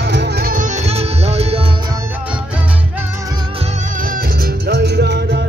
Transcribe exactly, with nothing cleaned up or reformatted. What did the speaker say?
La, ira, ra, ra, ra, ra. La, ira, ra.